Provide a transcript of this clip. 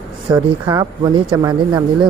สวัสดีครับ วันนี้จะมาแนะนำในเรื่อง